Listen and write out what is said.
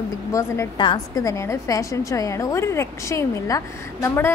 Big ബോസിന്റെ task തന്നെയാണ്, fashion ഷോയാണ്, ഒരു രക്ഷയുമില്ല. നമ്മുടെ.